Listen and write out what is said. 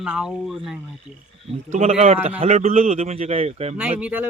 नाव नाही माहिती. तुम्हाला काय वाटतं, हलत डुलत होते म्हणजे काय काय? नाही, मी त्याला.